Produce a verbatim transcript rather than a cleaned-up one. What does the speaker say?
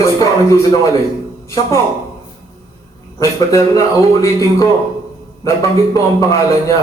Ikaw ang nagsisinungaling. Siya po. Miss Paterna, uulitin ko. Nabanggit mo ang pangalan niya.